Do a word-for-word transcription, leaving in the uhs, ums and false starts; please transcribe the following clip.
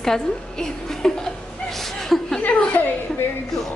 Cousin? Either way, very cool.